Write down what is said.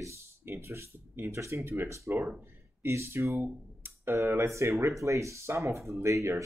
Interesting to explore is to, let's say, replace some of the layers.